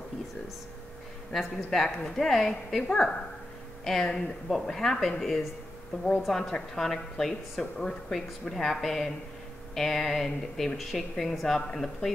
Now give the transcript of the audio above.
Pieces. And that's because back in the day, they were. And what happened is the world's on tectonic plates, so earthquakes would happen and they would shake things up, and the plates